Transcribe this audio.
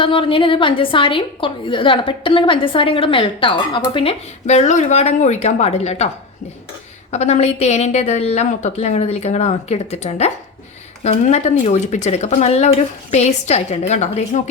എന്ന് പറഞ്ഞു കഴിഞ്ഞാൽ ഇത് പഞ്ചസാരയും ഇതാണ്, പെട്ടെന്ന് പഞ്ചസാരയും കൂടെ മെൽട്ടാവും. അപ്പോൾ പിന്നെ വെള്ളം ഒരുപാട് അങ്ങ് ഒഴിക്കാൻ പാടില്ല കേട്ടോ. അപ്പോൾ നമ്മൾ ഈ തേനിന്റെ ഇതെല്ലാം മൊത്തത്തിൽ അങ്ങോട്ട് ഇതിലേക്ക് അങ്ങോട്ട് ആക്കിയെടുത്തിട്ടുണ്ട്. നന്നായിട്ടൊന്ന് യോജിപ്പിച്ചെടുക്കുക. അപ്പോൾ നല്ല ഒരു പേസ്റ്റ് ആയിട്ടുണ്ട് കണ്ടോ. അതേ നോക്കി.